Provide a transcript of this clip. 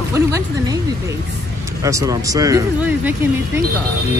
When we went to the Navy base. That's what I'm saying. This is what it's making me think of.